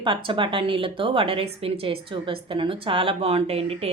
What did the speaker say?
పచ్చ బఠానీలతో వడ రెసిపీని చేసి చూపిస్తున్నాను. చాలా బాగుంటాయండి.